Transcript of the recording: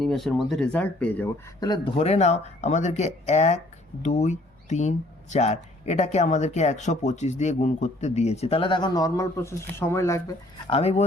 নিমেষের মধ্যে রেজাল্ট পেয়ে যাব। তাহলে ধরে নাও আমাদেরকে 1, 2, 3, 4 এটাকে আমাদেরকে 125 দিয়ে গুণ করতে দিয়েছে। তাহলে দেখো নর্মাল প্রসেসের সময় লাগবে। আমি।